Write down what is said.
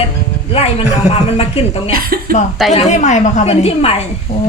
ไล่มันออกมามันมาขึ้นตรงเนี้ย บอกขึ้นที่ใหม่บ่คะ ขึ้นที่ใหม่ โอ้